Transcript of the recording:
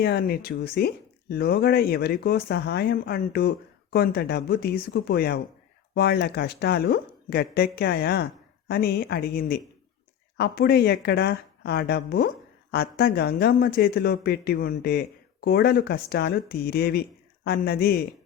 చూసి, లోగడ ఎవరికో సహాయం అంటూ కొంత డబ్బు తీసుకుపోయావు, వాళ్ళ కష్టాలు గట్టెక్కాయా అని అడిగింది. అప్పుడే ఎక్కడా, ఆ డబ్బు అత్త గంగమ్మ చేతిలో పెట్టి ఉంటే కోడలు కష్టాలు తీరేవి అన్నది.